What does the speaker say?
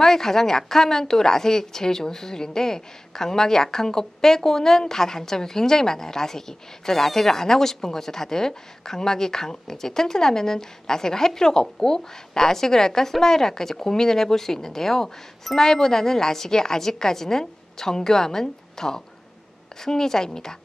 각막이 가장 약하면 또 라섹이 제일 좋은 수술인데 각막이 약한 거 빼고는 다 단점이 굉장히 많아요, 라섹이. 그래서 라섹을 안 하고 싶은 거죠, 다들. 각막이 이제 튼튼하면은 라섹을 할 필요가 없고 라식을 할까 스마일을 할까 이제 고민을 해볼 수 있는데요. 스마일보다는 라식이 아직까지는 정교함은 더 승리자입니다.